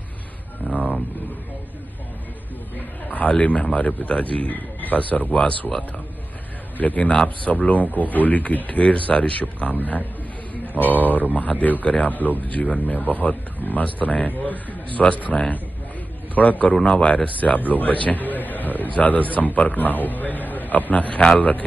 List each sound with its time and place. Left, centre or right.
0.6 s a sound: left
3.1 s a man's voice: left
6.8 s a man's voice: left
10.8 s a man's voice: left